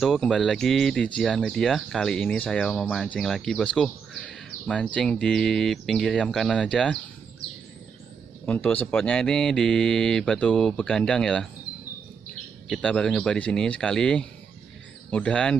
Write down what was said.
Kembali lagi di Jihan Media. Kali ini saya mau mancing lagi bosku. Mancing di pinggir yam kanan aja. Untuk spotnya ini di Batu Begandang ya lah. Kita baru nyoba di sini sekali. Mudahan.